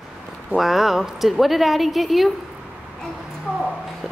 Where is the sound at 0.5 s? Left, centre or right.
Centre.